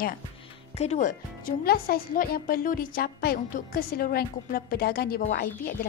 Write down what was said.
Kedua, jumlah saiz lot yang perlu dicapai untuk keseluruhan kumpulan pedagang di bawah IB adalah